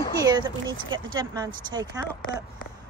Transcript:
Here that we need to get the dent man to take out, but